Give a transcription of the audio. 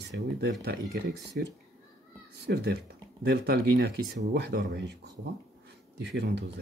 يساوي delta y sur delta. Delta لقيناه كيساوي 41 je crois، différent de.